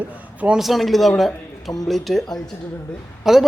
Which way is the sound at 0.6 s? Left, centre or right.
Centre.